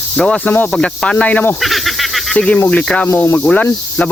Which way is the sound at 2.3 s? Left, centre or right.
Centre.